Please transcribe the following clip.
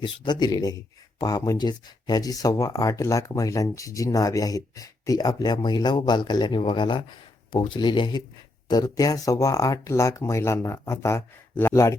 ती सुद्धा दिलेली आहे. पहा, म्हणजेच ह्या जी 8.25 लाख महिलांची जी नावे आहेत ती आपल्या महिला व बालकल्याण विभागाला पोहोचलेली आहेत. तर त्या 8.25 लाख महिलांना आता लाडकी.